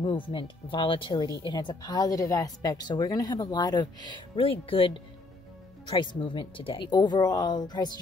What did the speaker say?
Movement, volatility, and it's a positive aspect. So we're going to have a lot of really good price movement today. The overall price